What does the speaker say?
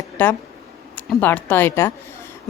একটা বার্তা এটা।